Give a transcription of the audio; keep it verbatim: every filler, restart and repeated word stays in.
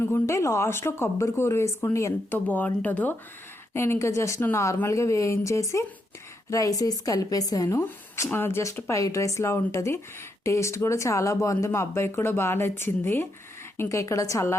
అనుకుంటే లాస్ట్లో కొబ్బరి కూర వేసుకోండి, ఎంత బాగుంటుందో. నేను ఇంకా జస్ట్ నార్మల్గా వేయించేసి రైస్ వేసి కలిపేసాను. జస్ట్ ఫ్రైడ్ రైస్లా ఉంటుంది. టేస్ట్ కూడా చాలా బాగుంది. మా అబ్బాయికి కూడా బాగా నచ్చింది. ఇంకా ఇక్కడ చల్ల.